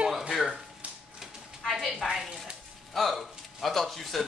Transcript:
One up here. I didn't buy any of those. Oh, I thought you said.